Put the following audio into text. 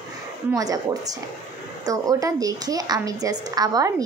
মজা করছে। তো ওটা দেখে আমি জাস্ট আবার।